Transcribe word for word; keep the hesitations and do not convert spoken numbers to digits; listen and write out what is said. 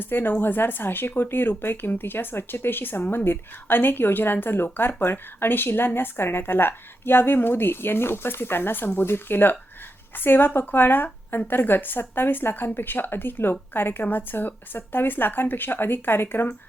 हस्ते नऊ हजार सहाशे कोटी रुपये किमतीच्या स्वच्छतेशी संबंधित अनेक योजनांचं लोकार्पण आणि शिलान्यास करण्यात आला. यावेळी मोदी यांनी उपस्थितांना संबोधित केलं. सेवा पखवाडा अंतर्गत सत्तावीस लाखांपेक्षा अधिक लोक कार्यक्रमात सह सत्तावीस लाखांपेक्षा अधिक कार्यक्रम.